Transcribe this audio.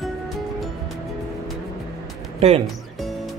10.